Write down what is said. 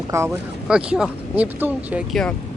Кави. Океан. Нептун чи океан?